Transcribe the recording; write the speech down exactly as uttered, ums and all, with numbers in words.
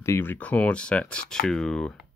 The record set to